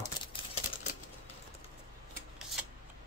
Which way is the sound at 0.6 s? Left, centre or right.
Left.